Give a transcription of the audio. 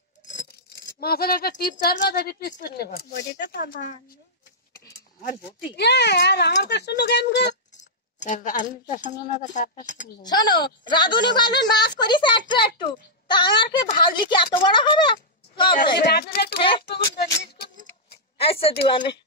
মাছের একটা টিপ ধরবা, ধরে পিস করে নেবা। বডিটা তো আর বটি। আর আমার কাছে শোনো কেন গো? আলুটা শোনো না তো কার কাছে শুনবো? শোনো, রাধুনি বলে মাছ করিস একটু একটু, তা আমার কি ভাজলি কি এত বড় হবে? আচ্ছা দিওয়ানে।